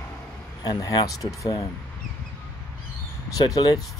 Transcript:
And the house stood firm. So let's